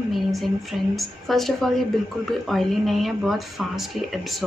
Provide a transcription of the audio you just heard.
Amazing friends. First of all, ये बिल्कुल भी ऑयली नहीं है, बहुत फास्टली एब्जॉर्ब।